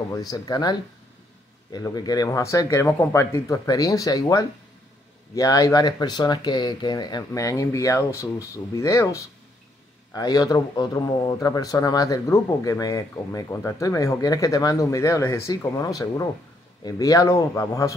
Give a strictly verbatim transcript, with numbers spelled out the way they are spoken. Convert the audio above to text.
Como dice el canal, es lo que queremos hacer. Queremos compartir tu experiencia igual. Ya hay varias personas que, que me han enviado sus, sus videos. Hay otro, otro, otra persona más del grupo que me, me contactó y me dijo: "¿Quieres que te mande un video?". Le dije: "Sí, cómo no, seguro. Envíalo, vamos a